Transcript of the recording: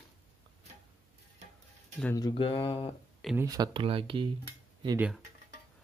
Dan juga ini satu lagi, ini dia.